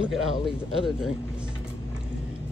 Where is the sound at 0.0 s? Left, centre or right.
Centre.